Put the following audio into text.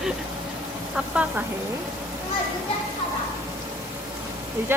아빠가 해. 엄마, 의자 타다. 의자.